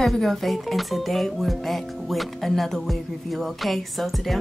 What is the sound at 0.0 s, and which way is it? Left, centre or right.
Speech, centre.